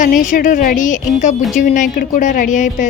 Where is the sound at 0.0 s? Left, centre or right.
Left.